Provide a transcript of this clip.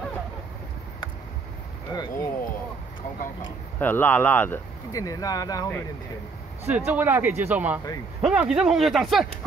哦，刚刚好。还有辣辣的，一点点辣，但后面有点甜。是，这味道还可以接受吗？可以。很好，给这个同学掌声。